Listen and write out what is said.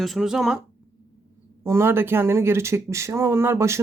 Diyorsunuz ama onlar da kendini geri çekmiş ama onlar başın.